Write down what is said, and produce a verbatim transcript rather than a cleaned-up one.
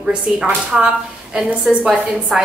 Receipt on top, and this is what inside